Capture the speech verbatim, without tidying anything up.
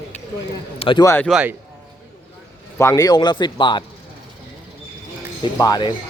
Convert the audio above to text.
เอาช่วยเอาช่วย ฝั่งนี้องค์ละสิบบาท สิบบาทเอง